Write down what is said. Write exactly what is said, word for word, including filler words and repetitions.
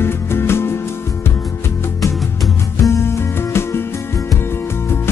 (no speech)